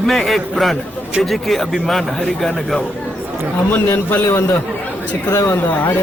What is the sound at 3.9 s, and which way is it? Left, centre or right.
Speech, left.